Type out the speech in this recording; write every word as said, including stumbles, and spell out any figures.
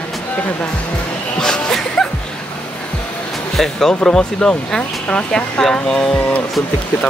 Beda banget. Eh, kamu promosi dong. Hah? Promosi apa? Yang mau suntik vitamin.